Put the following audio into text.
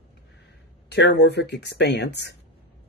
Terramorphic Expanse.